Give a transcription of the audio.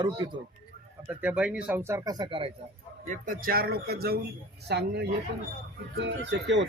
दारू पितो. आता त्या बाईनी संसार कसा करायचा? एक तर चार लोक जाऊन सांगणं हे पण तितकं शक्य होत.